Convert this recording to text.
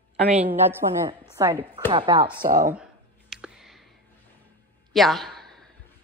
I mean, that's when it decided to crap out, so yeah.